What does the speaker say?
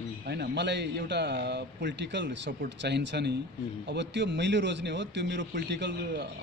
होइन, मलाई एउटा पोलिटिकल सपोर्ट चाहिन्छ नि। अब त्यो मैले रोज्ने हो, त्यो मेरो पोलिटिकल।